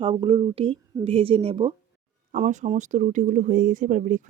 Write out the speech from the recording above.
সবগুলো রুটি ভেজে নেব। আমার সমস্ত রুটিগুলো হয়ে গেছে। এবার ব্রেকফাস্ট।